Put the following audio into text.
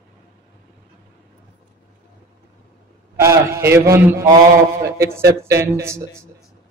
A haven of acceptance.